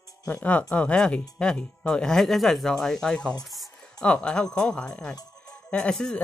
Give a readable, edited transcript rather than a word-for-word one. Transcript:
Like, oh, hey. Oh, that's I calls. Oh, I have call hi.